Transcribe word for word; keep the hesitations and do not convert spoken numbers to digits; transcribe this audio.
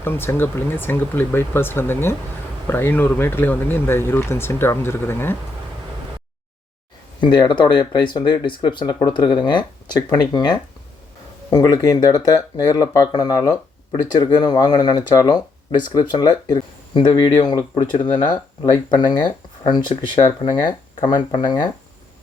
செங்கப்பள்ளிங்க. செங்கப்பள்ளி பைபாஸ்லேருந்துங்க ஒரு ஐநூறு மீட்டர்லேயே வந்துங்க இந்த இருபத்தஞ்சி சென்ட் அமைஞ்சிருக்குதுங்க. இந்த இடத்தோடைய ப்ரைஸ் வந்து டிஸ்கிரிப்ஷனில் கொடுத்துருக்குதுங்க, செக் பண்ணிக்கோங்க. உங்களுக்கு இந்த இடத்த நேரில் பார்க்கணுனாலும் பிடிச்சிருக்குன்னு வாங்கணும்னு நினச்சாலும் டிஸ்கிரிப்ஷனில் இருக்கு. இந்த வீடியோ உங்களுக்கு பிடிச்சிருந்ததுன்னா லைக் பண்ணுங்கள், ஃப்ரெண்ட்ஸுக்கு ஷேர் பண்ணுங்கள், கமெண்ட் பண்ணுங்கள்.